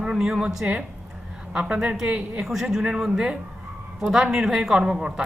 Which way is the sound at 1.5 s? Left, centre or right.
Centre.